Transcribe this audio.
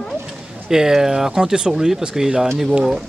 Et comptez sur lui parce qu'il a un niveau.